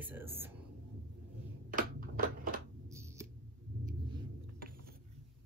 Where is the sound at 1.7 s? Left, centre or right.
Right.